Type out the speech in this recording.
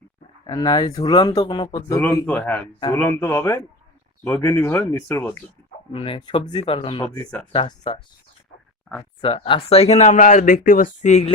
না এই ঝুলন্ত কোনো পদ্ধতি? ঝুলন্ত, হ্যাঁ, ঝুলন্ত ভাবে বৈজ্ঞানিকভাবে মিশ্র পদ্ধতি। মানে সবজি পালন, সবজি চাষ। চাষ। আচ্ছা আচ্ছা, এখানে আমরা আর দেখতে পাচ্ছি।